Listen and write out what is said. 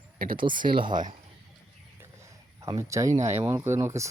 এটা তো সেল হয়। আমি চাই না এমন কোনো কিছু।